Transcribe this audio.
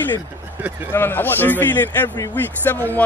I want this feeling every week. 7-1.